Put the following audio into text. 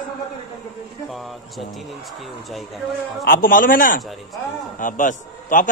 5-3 inch की ऊंचाई का है। आपको मालूम है ना? 4 इंच की ऊंचाई। हाँ बस, तो आपका।